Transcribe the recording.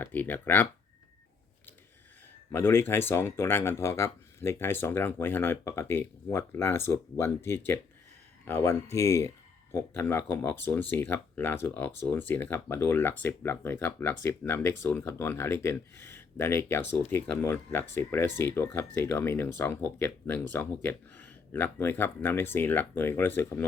ทีนะครับ มาดูเลขท้าย2ตัวล่างกันทอครับเลขท้าย2ตัวล่างหวยฮานอยปกติงวดล่าสุดวันที่7วันที่6ธันวาคมออก04ครับล่าสุดออก04นะครับมาดูหลัก10หลักหน่วยครับหลัก10นำเลข0คำนวณหาเลขเด่น ได้เลขจากสูตรที่คำนวณหลัก10ไปแล้ว4ตัวครับ4ตัวมี1 2 6 7 1 2 6 7หลักหน่วยครับนำเลข4หลักหน่วยก็เลยสูตรคำนวณ